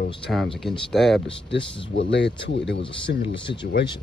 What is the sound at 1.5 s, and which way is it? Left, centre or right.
Speech, left.